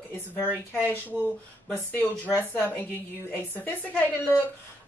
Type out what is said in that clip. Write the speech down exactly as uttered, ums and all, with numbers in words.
It's very casual, but still dress up and give you a sophisticated look.